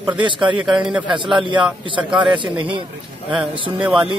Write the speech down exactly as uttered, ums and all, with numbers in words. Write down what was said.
प्रदेश कार्यकारिणी ने फैसला लिया कि सरकार ऐसे नहीं सुनने वाली।